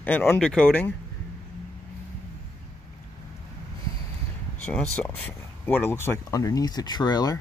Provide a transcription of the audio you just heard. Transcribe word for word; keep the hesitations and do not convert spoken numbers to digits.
and undercoating. So that's what it looks like underneath the trailer.